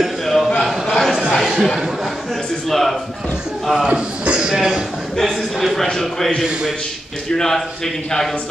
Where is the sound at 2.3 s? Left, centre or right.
Centre.